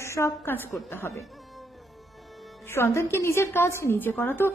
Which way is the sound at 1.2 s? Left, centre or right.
Centre.